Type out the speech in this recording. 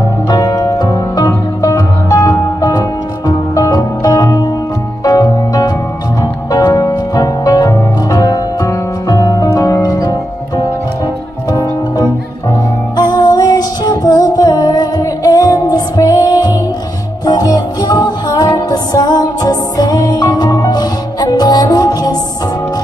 I wish you bluebird in the spring to give your heart a song to sing, and then a kiss.